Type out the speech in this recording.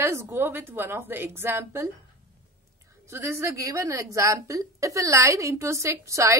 Let's go with one of the example. So this is a given example. If a line intersects side